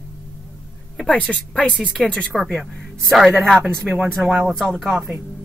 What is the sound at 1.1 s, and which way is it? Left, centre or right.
A woman's voice, centre.